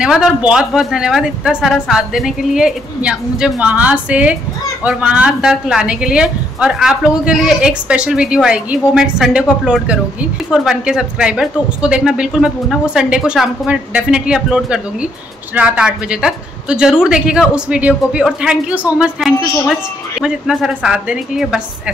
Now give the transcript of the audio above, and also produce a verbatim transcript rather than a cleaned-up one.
धन्यवाद और बहुत बहुत धन्यवाद इतना सारा साथ देने के लिए, मुझे वहाँ से और वहाँ तक लाने के लिए। और आप लोगों के लिए एक स्पेशल वीडियो आएगी, वो मैं संडे को अपलोड करूँगी फॉर वन के सब्सक्राइबर, तो उसको देखना बिल्कुल मत भूलना। वो संडे को शाम को मैं डेफिनेटली अपलोड कर दूँगी रात आठ बजे तक, तो ज़रूर देखिएगा उस वीडियो को भी। और thank you so much, thank you so much मुझे इतना सारा साथ देने के लिए। बस।